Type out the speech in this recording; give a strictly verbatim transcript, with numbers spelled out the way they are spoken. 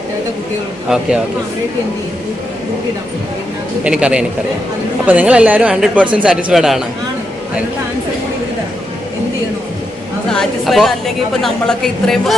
കുട്ടികളുണ്ട്. Okay okay അവരെയൊക്കെ എന്ത് ചെയ്യും? കൂട്ടിയിടാൻ പറ്റും. എനിക്കറിയാം, എനിക്കറിയാം. അപ്പോൾ നിങ്ങളെല്ലാവരും hundred percent satisfied ആണ്? ആണ്. അതിനുള്ള ആൻസർ കൂടി ഇവർ തരണം. എന്ത് ചെയ്യണോ? സാറ്റിസ്ഫൈഡ് അല്ലെങ്കിൽ ഇപ്പൊ നമ്മളൊക്കെ ഇത്രയും.